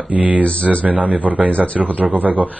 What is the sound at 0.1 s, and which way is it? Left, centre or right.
Speech, right.